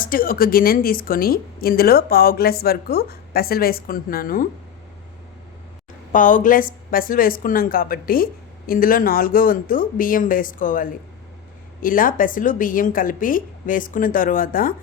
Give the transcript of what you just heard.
First ఒక గిన్నెని తీసుకొని ఇందులో పావు గ్లాస్ వరకు పెసలు వేసుకుంటున్నాను. పావు గ్లాస్ పెసలు వేసుకున్నాం కాబట్టి ఇందులో నాలుగో వంతు బియ్యం వేసుకోవాలి. ఇలా పెసలు బియ్యం కలిపి వేసుకున్న తర్వాత.